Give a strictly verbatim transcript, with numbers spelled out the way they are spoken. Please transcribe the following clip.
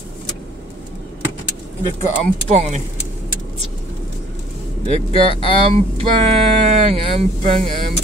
Dekat Ampang ni. Dekat Ampang, Ampang, Ampang.